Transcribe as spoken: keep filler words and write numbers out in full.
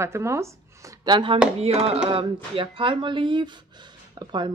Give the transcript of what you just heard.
Warte Maus. Dann haben wir ähm, hier Palmolive. Palm.